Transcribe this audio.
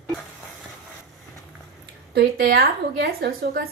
तो ये तैयार हो गया है सरसों का।